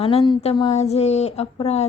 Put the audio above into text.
अनंत माझे अपराध.